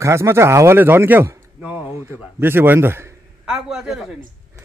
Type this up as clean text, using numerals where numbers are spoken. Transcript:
खासमा चाहिँ हावाले झन् क्या हो बेसी भयो नि त। आगो अझै रहेछ नि।